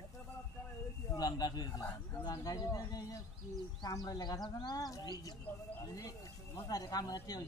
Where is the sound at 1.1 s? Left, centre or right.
Left.